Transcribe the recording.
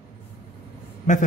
مثلا.